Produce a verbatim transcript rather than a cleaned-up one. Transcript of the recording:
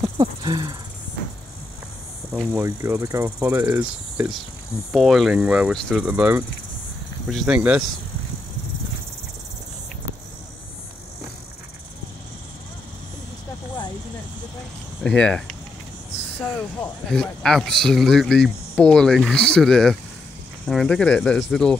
Oh my god, look how hot it is. It's boiling where we're stood at the moment. What do you think, Des? As soon as you step away, isn't it the difference? Yeah. It's so hot. It's absolutely boiling stood here. I mean, look at it. There's little